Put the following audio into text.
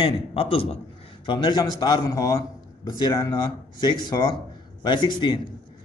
ما بتزبط. فبنرجع نستعار من هون، بتصير عندنا 6 هون وهي 16.